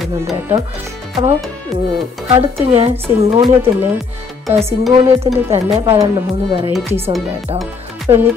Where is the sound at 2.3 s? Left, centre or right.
Right.